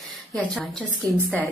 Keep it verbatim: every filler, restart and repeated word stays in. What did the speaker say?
याच्या स्कीम्स तयार.